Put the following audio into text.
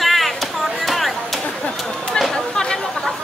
ថតទៀតហើយ។ មិនត្រូវថតអ្នកលក់ប្រហុក។